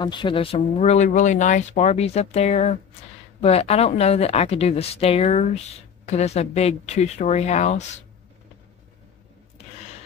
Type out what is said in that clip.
I'm sure there's some really, really nice Barbies up there. But I don't know that I could do the stairs because it's a big two-story house.